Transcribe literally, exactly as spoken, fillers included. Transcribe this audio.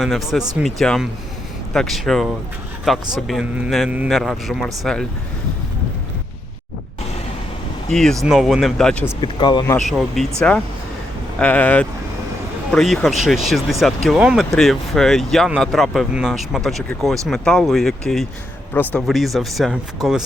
Не все сміттям. Так що так собі не, не раджу Марсель. І знову невдача спіткала нашого бійця. Е, проїхавши шістдесят кілометрів, е, я натрапив на шматочок якогось металу, який просто врізався в колесо.